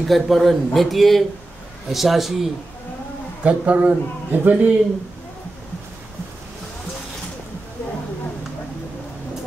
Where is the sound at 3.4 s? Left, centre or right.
Right.